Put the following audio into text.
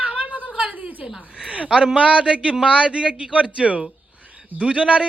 আমার মতন করে দিয়েছে মা। আর মা দেখি, মা এদিকে কি করছো? দুজনারই।